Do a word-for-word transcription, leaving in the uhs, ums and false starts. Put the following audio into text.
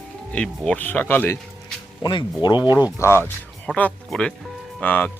এই বর্ষাকালে অনেক বড় বড় গাছ হঠাৎ করে।